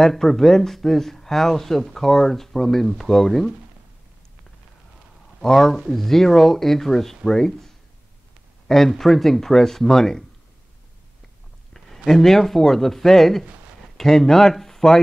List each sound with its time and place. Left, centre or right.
0.0 s speech: centre
5.4 s speech: centre
11.7 s speech: centre